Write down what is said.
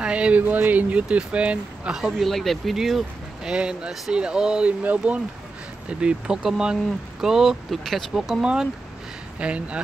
Hi everybody in YouTube fan, I hope you like that video. And I see that all in Melbourne they do Pokemon Go to catch Pokemon, and I